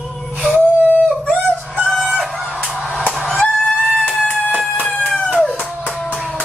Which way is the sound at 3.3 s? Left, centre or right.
Centre.